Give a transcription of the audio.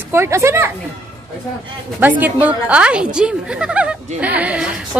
Court. Asa na? Basketball. Ay, gym.